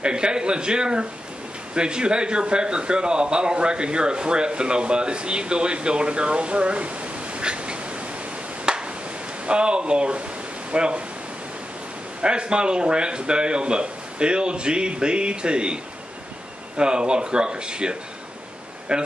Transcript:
And Caitlyn Jenner, since you had your pecker cut off, I don't reckon you're a threat to nobody, so you go ahead and go in the girls' room. Oh, Lord. Well, that's my little rant today on the LGBT. Oh, what a crock of shit. And